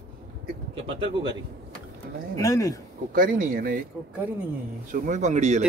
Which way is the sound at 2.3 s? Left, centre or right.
Centre.